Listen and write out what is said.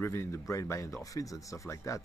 Driven in the brain by endorphins and stuff like that.